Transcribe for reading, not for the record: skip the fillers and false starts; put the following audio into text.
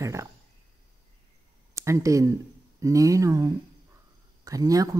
అంటే నేను కన్యాకుమారి.